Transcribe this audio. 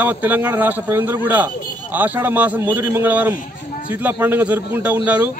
తెలంగాణ రాష్ట్ర ప్రజలందరూ కూడా ఆషాఢ మాసం మొదటి మంగళవారం శీతల పండుగ జరుపుకుంటూ ఉన్నారు.